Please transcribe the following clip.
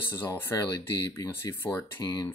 This is all fairly deep. You can see 14,